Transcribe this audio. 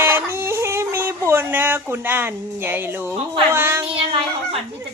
นี้มีบุญคุณอันใหญ่หล ของขวัญ วง ไม่มีอะไรของขวัญมีแต่